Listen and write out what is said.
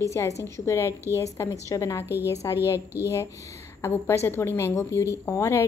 सी icing sugar add की है, इसका मिक्सचर बना के ये सारी ऐड की है। अब ऊपर से थोड़ी मैंगो प्यूरी और ऐड।